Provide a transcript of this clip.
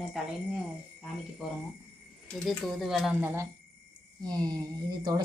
தலைன்னு காமிக்க போகிறோங்க. இது தூதுவளந்தழை, இது துளசி.